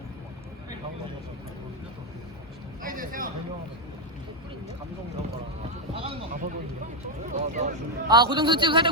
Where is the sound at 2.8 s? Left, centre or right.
Right.